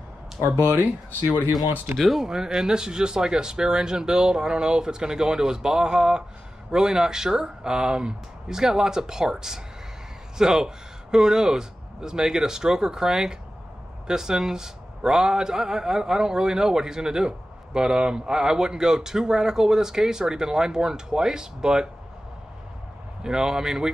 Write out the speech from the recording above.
Our buddy, see what he wants to do. And this is just like a spare engine build. I don't know if it's going to go into his Baja. Really not sure. He's got lots of parts. So who knows? This may get a stroker crank, pistons, rods. I don't really know what he's going to do. But I wouldn't go too radical with this case. Already been line born twice, but you know, I mean, we